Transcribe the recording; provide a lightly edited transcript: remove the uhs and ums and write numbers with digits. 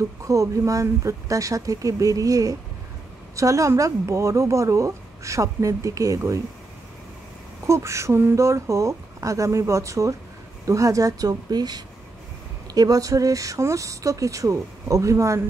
দুঃখ, অভিমান, প্রত্যাশা থেকে বেরিয়ে চলো আমরা বড় বড় স্বপ্নের দিকে এগোই। খুব সুন্দর হোক আগামী বছর 2024। এবছরের সমস্ত কিছু অভিমান,